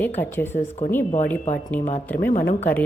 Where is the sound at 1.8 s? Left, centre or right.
Left.